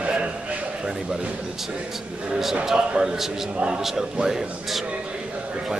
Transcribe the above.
For anybody. But it is a tough part of the season where you just got to play, and you're playing.